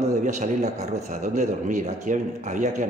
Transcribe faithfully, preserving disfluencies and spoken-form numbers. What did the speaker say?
Debía salir la carroza, dónde dormir, a quién había que.